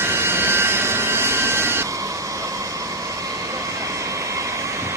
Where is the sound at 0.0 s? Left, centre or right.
Right.